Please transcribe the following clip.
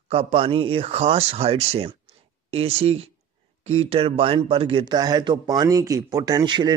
का पानी एक ख़ास हाइट से एसी की टरबाइन पर गिरता है तो पानी की पोटेंशियल।